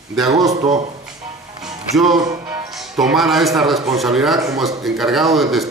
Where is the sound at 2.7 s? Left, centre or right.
Centre.